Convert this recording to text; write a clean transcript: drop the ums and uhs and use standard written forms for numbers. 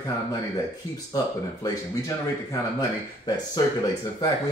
Kind of money that keeps up with inflation. We generate the kind of money that circulates. In fact, we